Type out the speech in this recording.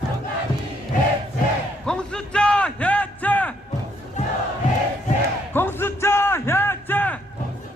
공수처 해체! 공수처 해체!